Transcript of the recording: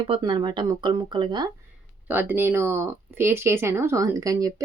అయిపోతుంది అనమాట ముక్కలు ముక్కలుగా. సో అది నేను ఫేస్ చేశాను. సో అందుకని చెప్పి.